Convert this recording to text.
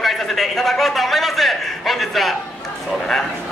介させていただこうと思います。本日はそうだな。